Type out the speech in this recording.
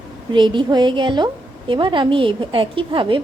Ready হয়ে গেল। এবার আমি একইভাবে।